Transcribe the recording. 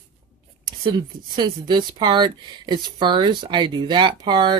Since this part is first, I do that part.